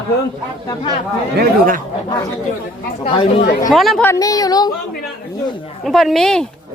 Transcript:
นี่อยู่นะ บ่น้ำเพิ่นมีอยู่ลุง น้ำเพิ่นมี